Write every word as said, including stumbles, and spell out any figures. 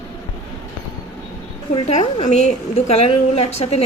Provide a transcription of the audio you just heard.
ফুলটা আমি দু কালারের উল একসাথে।